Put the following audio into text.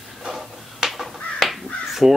Four.